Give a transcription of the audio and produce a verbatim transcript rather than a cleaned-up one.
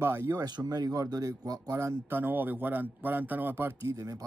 Sbaglio, adesso non mi ricordo delle quarantanove, quaranta, quarantanove partite, mi pare.